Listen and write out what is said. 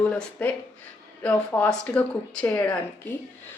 వస్తే ఫాస్ట్గా కుక్ చేయడానికి.